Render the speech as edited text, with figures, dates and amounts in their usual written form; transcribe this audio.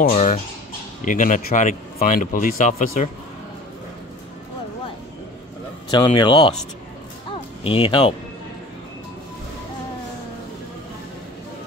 Or you're gonna try to find a police officer. Or what? Tell him you're lost. Oh. You need help.